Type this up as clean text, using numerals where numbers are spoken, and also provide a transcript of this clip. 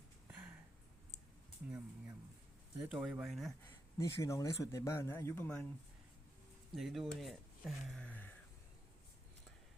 งำงำจะได้ตัวไวๆนะ นี่คือน้องเล็กสุดในบ้านนะ อายุประมาณ เดี๋ยวดูเนี่ย